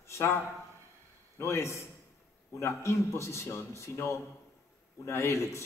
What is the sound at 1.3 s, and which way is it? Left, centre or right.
A man's voice, left.